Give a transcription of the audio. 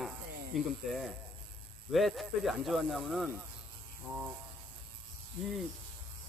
네. 임금 때. 왜 특별히 안 좋았냐면은 이